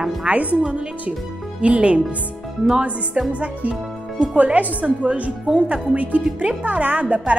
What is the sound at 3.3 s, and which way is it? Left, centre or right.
Speech, right.